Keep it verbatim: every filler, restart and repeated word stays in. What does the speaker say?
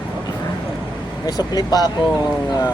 May sukli pa akong ah,